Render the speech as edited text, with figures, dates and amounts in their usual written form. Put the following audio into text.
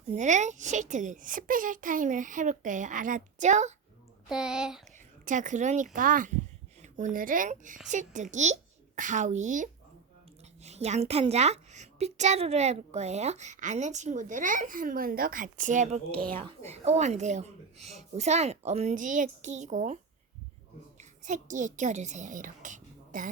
오늘은 실뜨기 스페셜 타임을 해볼 거예요. 알았죠? 네. 자, 그러니까 오늘은 실뜨기, 가위, 양탄자, 빗자루를 해볼 거예요. 아는 친구들은 한 번 더 같이 해볼게요. 오, 안 돼요. 우선 엄지에 끼고 새끼에 껴주세요. 이렇게.